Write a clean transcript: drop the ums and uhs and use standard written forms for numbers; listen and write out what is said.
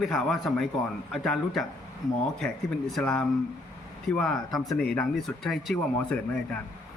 ได้ข่าวว่าสมัยก่อนอาจารย์รู้จักหมอแขกที่เป็นอิสลาม ที่ว่าทำเสน่ห์ดังที่สุดใช่ชื่อว่าหมอเสิร์ชไหมอาจารย์?